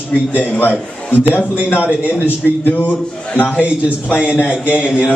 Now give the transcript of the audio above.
Thing. Like, I'm definitely not an industry dude, and I hate just playing that game, you know.